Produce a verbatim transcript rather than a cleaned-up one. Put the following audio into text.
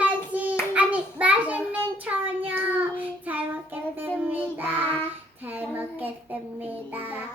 간식 아니 맛있는 저녁 잘 먹겠습니다. 잘 먹겠습니다.